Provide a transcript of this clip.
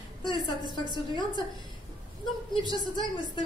To jest satysfakcjonujące. No nie przesadzajmy z tym.